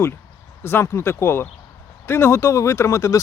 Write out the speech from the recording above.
Замкнуте коло. Ти не готовий витримати.